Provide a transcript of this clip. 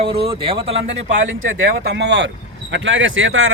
ఎవరు? దేవతలందరినీ పాలించే దేవత అమ్మవారు. అట్లాగే.